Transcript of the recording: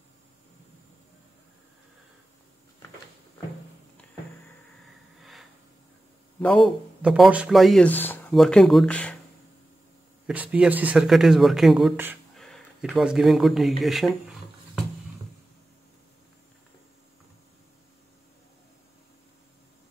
Now the power supply is working good. Its PFC circuit is working good. It was giving good indication.